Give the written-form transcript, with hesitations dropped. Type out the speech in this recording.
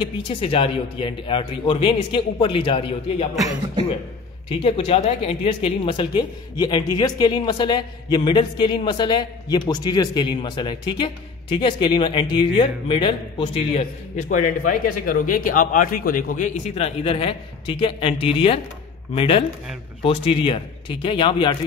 पीछे से जा रही होती है आर्टरी और वेन इसके ऊपर ली जा रही होती है। ये आप लोगों का एमसीक्यू है, ठीक है। कुछ याद है कि anterior scalene muscle के, ये anterior scalene muscle है, ये middle scalene muscle है, ये posterior scalene muscle है, ठीक है, ठीक है। Scalene anterior, middle, posterior. इसको आइडेंटिफाई कैसे करोगे कि आप आर्टरी को देखोगे, इसी तरह इधर है, ठीक है, anterior, middle, posterior, ठीक है, यहां भी आर्टरी।